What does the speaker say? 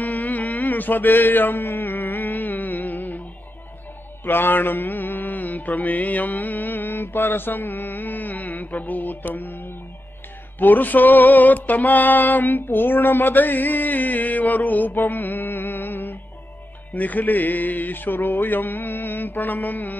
स्वदेयं प्राणं प्रमेयं परसं प्रभूतं पुरुषोत्तमां पूर्णमदैव रूपं निखिलेश्वरोऽयं प्रणमं।